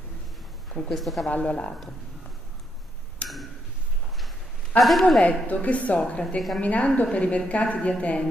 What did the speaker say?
con questo cavallo alato. Avevo letto che Socrate, camminando per i mercati di Atene,